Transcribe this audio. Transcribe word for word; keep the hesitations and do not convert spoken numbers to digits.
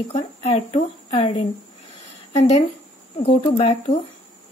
Click on add to add in and then go to back to.